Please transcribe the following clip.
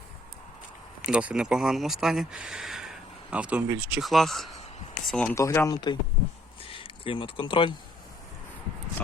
В досить непоганому стані. Автомобіль в чехлах, салон доглянутий, клімат-контроль.